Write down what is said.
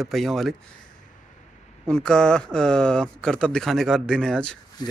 पहियों वाली, उनका करतब दिखाने का दिन है आज।